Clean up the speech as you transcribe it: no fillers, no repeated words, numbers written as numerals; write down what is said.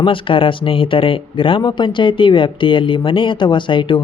ನಮಸ್ಕಾರ ಸ್ನೇಹಿತರೆ, ಗ್ರಾಮ ಪಂಚಾಯಿತಿ ವ್ಯಾಪ್ತಿಯಲ್ಲಿ ಮನೆ ಅಥವಾ ಸೈಟು.